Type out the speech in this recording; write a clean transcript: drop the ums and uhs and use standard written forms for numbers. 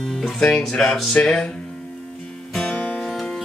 The things that I've said.